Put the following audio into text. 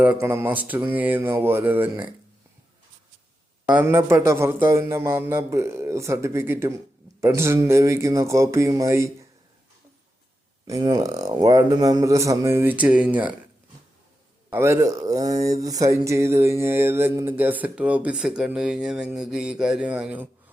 ഹാജരാക്കണം, mustering ചെയ്യുന്ന പോലെ തന്നെ. മരണപ്പെട്ട ഭർത്താവിന്റെ മരണ സർട്ടിഫിക്കറ്റും പെൻഷൻ ലഭിക്കുന്ന കോപ്പിയുമായി നിങ്ങൾ വാർഡ് മെമ്പറെ സമീപിച്ചു കഴിഞ്ഞാൽ, അവർ ഇത് സൈൻ ചെയ്ത് കഴിഞ്ഞാൽ, ഏതെങ്കിലും ഗസറ്റഡ് ഓഫീസിൽ കണ്ടു കഴിഞ്ഞാൽ നിങ്ങൾക്ക് ഈ കാര്യം.